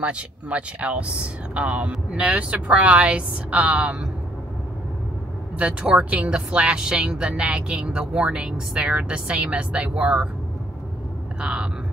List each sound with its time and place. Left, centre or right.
0.0 s a woman's voice: centre
5.6 s a woman's voice: centre
11.3 s a woman's voice: centre